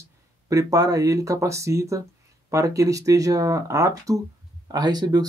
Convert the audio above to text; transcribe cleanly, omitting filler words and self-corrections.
Prepara ele, capacita para que ele esteja apto a receber o